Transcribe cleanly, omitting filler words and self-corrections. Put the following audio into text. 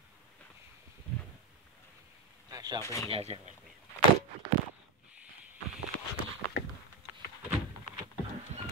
Actually, I'll bring you guys in with me.